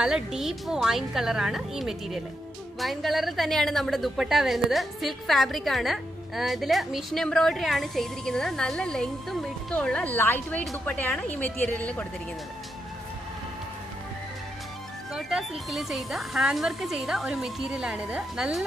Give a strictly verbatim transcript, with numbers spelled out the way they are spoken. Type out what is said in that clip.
നല്ല deep wine കളറാണ് ഈ മെറ്റീരിയൽ. വൈൻ കളറിൽ തന്നെയാണ് നമ്മുടെ ദുപ്പട്ട വരുന്നത്. സിൽക്ക് ഫാബ്രിക് ആണ്. ഇതിൽ മിഷൻ എംബ്രോയിഡറി ആണ് ചെയ്തിരിക്കുന്നത്. നല്ല ലെങ്ത്തും വിഡ്ത്തും ഉള്ള ലൈറ്റ് വെയിറ്റ് ദുപ്പട്ടയാണ് ഈ മെറ്റീരിയലിൽ കൊടുത്തിരിക്കുന്നത്. കോട്ട സിൽക്കിൽ ചെയ്ത ഹാൻഡ് വർക്ക് ചെയ്ത ഒരു മെറ്റീരിയലാണിത്. നല്ല